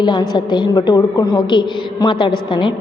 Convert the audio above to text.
ಇಲ್ಲ ಅನ್ಸತ್ತೆ ಅಂದ್ಬಿಟ್ಟು ಹುಡ್ಕೊಂಡು ಹೋಗಿ ಮಾತಾಡಿಸ್ತಾನೆ.